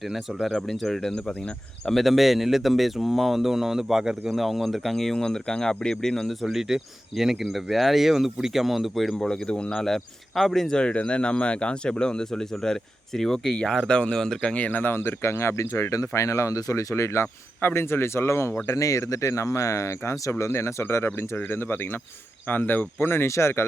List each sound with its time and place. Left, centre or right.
0.0 s speech: centre
4.4 s speech: centre
6.4 s speech: centre
9.1 s speech: centre
14.5 s speech: left
16.9 s speech: left
17.6 s speech: left
18.6 s speech: left